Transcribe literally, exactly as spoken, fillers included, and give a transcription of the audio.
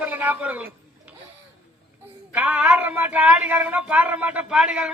நான் போறேன். ஆடுற மாட்டை ஆடி கறக்கணும், பாடுற மாட்டை பாடி கறக்கணும்.